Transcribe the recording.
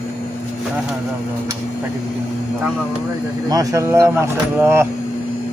হ্যাঁ হ্যাঁ, যাও যাও যাও, কাটি কুটি। মাশাল্লাহ মাশাল্লাহ।